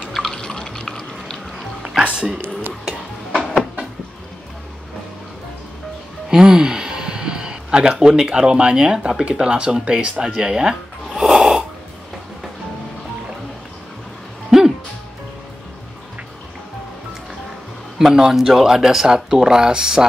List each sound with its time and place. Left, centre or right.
0.1 s drip: centre
0.4 s water: centre
1.8 s music: centre
6.3 s speech: centre
11.1 s snoring: centre
14.5 s music: centre
17.9 s a man's voice: centre